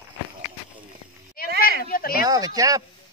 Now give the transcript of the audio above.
មកចាប់។